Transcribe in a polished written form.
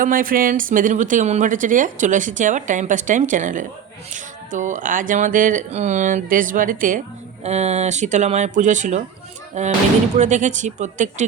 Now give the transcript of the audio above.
My friends, Medinipur থেকে moon Bhattacharya চলে এসেছি আবার time pass time চ্যানেলে। তো আজ আমাদের দেশবাড়িতে শীতলা মায়ের পুজো ছিল। মেদিনীপুরে দেখেছি প্রত্যেকটি।